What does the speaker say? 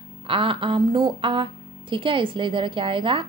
आ आमनु आ, ठीक है, इसलिए इधर क्या आएगा?